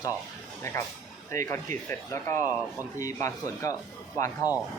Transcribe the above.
ต่อนะครับเทคอนกรีตเสร็จแล้วก็บางทีบางส่วนก็วางท่อ